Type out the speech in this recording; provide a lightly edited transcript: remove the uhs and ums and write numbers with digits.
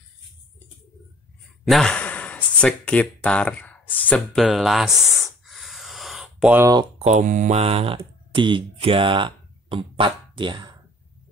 Nah, sekitar 11,34 ya.